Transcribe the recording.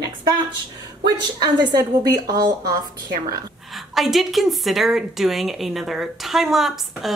Next batch, which, as I said, will be all off camera. I did consider doing another time lapse.